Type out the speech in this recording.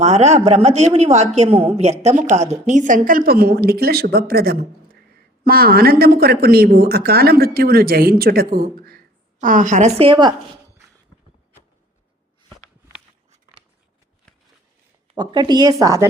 కుమారా, బ్రహ్మదేవుని వాక్యము వ్యర్థము కాదు. నీ సంకల్పము నిఖిల శుభప్రదము. మా ఆనందము కొరకు నీవు అకాల మృత్యువును జయించుటకు ఆ హరసేవ ఒక్కటియే సాధన.